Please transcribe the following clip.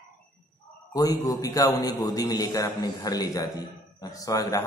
कोई गोपिका उन्हें गोदी में लेकर अपने घर ले जाती। स्वगृह।